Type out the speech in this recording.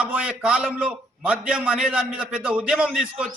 రాబోయే కాలంలో మద్యం అనే దాని మీద పెద్ద ఉద్యమం తీసుకొచ్చి.